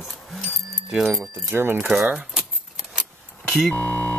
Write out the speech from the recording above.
Dealing with the German car. Key.